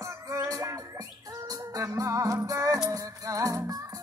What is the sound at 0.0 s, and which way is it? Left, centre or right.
Music, right.